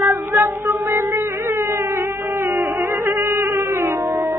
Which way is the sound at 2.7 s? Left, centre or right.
Right.